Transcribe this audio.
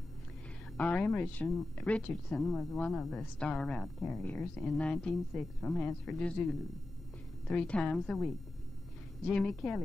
R.M. Richardson was one of the Star Route carriers in 1906 from Hansford to Zulu, 3 times a week. Jimmy Kelly